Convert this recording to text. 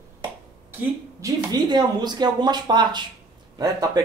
Que dividem a música em algumas partes, né? Tá.